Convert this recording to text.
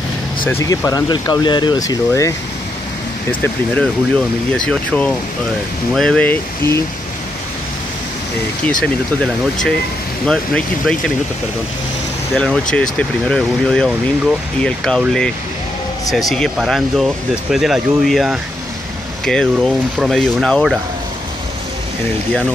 Se sigue parando el cable aéreo de Siloé este 1 de julio de 2018, 9 y 15 minutos de la noche, 9 y 20 minutos, perdón, de la noche este 1 de junio, día domingo, y el cable se sigue parando después de la lluvia que duró un promedio de una hora en el día.